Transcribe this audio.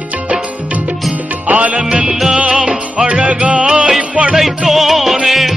ஆலமெல்லாம் அழகாய் படைத்தோனே.